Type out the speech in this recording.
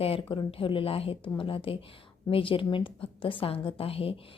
तयार करून ठेवलेलं आहे. तुम्हाला ते मेजरमेंट फक्त सांगत आहे.